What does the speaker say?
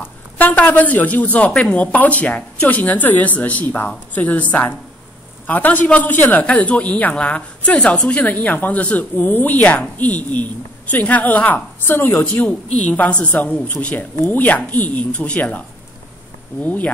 当大分子有机物之后被膜包起来，就形成最原始的细胞，所以这是3。好，当细胞出现了，开始做营养啦。最早出现的营养方式是无氧异营，所以你看2号摄入有机物异营方式生物出现，无氧异营出现了，无氧。